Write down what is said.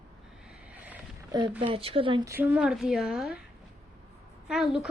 Belçika'dan kim vardı ya? Ha, Lukaku.